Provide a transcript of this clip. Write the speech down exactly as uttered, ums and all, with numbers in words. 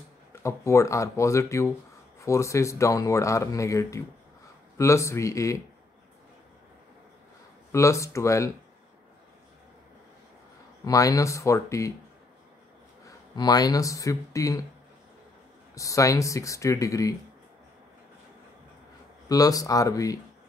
Upward are positive, forces downward are negative. Plus V A, plus twelve, minus forty, minus fifteen sine sixty degree, plus R B.